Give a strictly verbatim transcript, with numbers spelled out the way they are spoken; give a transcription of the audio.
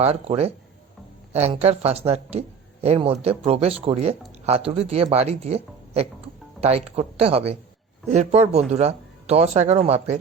বার করে অ্যাঙ্কার ফাস্টনারটি এর মধ্যে প্রবেশ করিয়ে হাতুড়ি দিয়ে বাড়ি দিয়ে একটু টাইট করতে হবে। এরপর বন্ধুরা, দশ এগারো মাপের।